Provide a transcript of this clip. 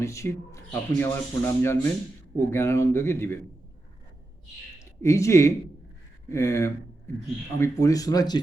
নিশ্চিত। আপনি আমার প্রণাম জানবেন ও জ্ঞানানন্দকে দিবেন। এই যে আমি পড়ে শোনাচ্ছি।